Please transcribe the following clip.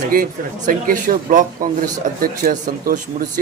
Sankeshwar block Congress ಅಧ್ಯಕ್ಷ ಸಂತೋಷ್ ಮುಡುಸಿ.